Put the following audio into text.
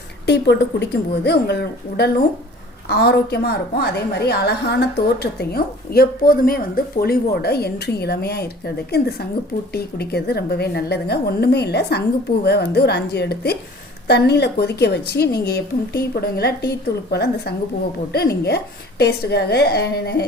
Tea போட்டு குடிக்கும்போது உங்கள் உடலும் ஆரோக்கியமாக இருக்கும். அதே மாதிரி அழகான தோற்றத்தையும் எப்போதுமே வந்து பொலிவோட என்றும் இளமையாக இருக்கிறதுக்கு இந்த சங்குப்பூ டீ குடிக்கிறது ரொம்பவே நல்லதுங்க. ஒன்றுமே இல்லை, சங்குப்பூவை வந்து ஒரு 5 எடுத்து தண்ணியில் கொதிக்க வச்சு நீங்கள் எப்பவும் டீ போடுவீங்களா, டீ தூள் போல் அந்த சங்குப்பூவை போட்டு நீங்கள் டேஸ்ட்டுக்காக.